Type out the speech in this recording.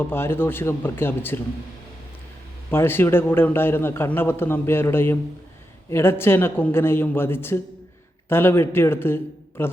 പാരിതോഷികം പ്രഖ്യാപിച്ചിരുന്നു. പഴശ്ശിയുടെ കൂടെ ഉണ്ടായിരുന്ന കണ്ണവത്ത് നമ്പ്യാരുടെയും എടച്ചേന കുങ്കനെയും വധിച്ച് തല വെട്ടിയെടുത്ത്.